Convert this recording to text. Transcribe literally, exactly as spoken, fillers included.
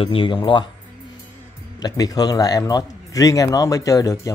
Được nhiều dòng loa. Đặc biệt hơn là em nó riêng em nó mới chơi được dòng.